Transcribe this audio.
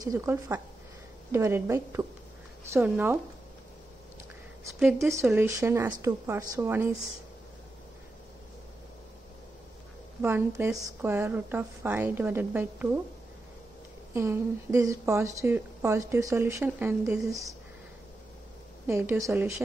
Is equal 5 divided by 2. So now split this solution as two parts. So one is 1 plus square root of 5 divided by 2, and this is positive solution and this is negative solution.